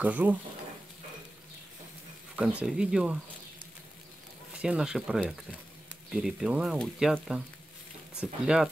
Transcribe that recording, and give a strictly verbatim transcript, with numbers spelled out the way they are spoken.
Покажу в конце видео все наши проекты. Перепела, утята, цыплята.